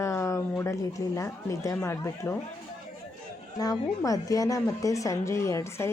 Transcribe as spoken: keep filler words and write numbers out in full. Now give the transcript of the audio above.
ಮೂಡಲ್ಲಿ ಇರಲಿಲ್ಲ, ನಿದ್ದೆ ಮಾಡಿಬಿಟ್ಲು. ನಾವು ಮಧ್ಯಾಹ್ನ ಮತ್ತು ಸಂಜೆ ಎರಡು ಸರಿ.